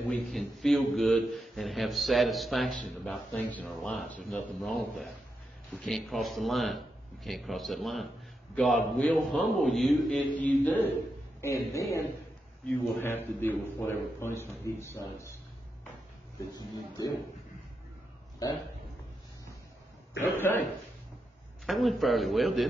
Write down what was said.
We can feel good and have satisfaction about things in our lives. There's nothing wrong with that. We can't cross the line. You can't cross that line. God will humble you if you do. And then you will have to deal with whatever punishment He decides that you need to deal with. Okay? Okay. That went fairly well, didn't it?